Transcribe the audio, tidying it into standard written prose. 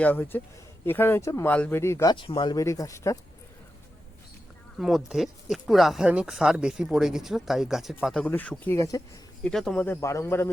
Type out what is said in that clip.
দেওয়া হয়েছে। এখানে হচ্ছে মালবেরি গাছ। মালবেরি গাছটার মধ্যে একটু রাসায়নিক সার বেশি পড়ে গেছিলো, তাই গাছের পাতাগুলো শুকিয়ে গেছে। এটা তোমাদের বারংবার আমি